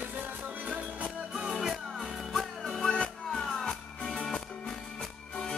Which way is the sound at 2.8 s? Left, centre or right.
Left.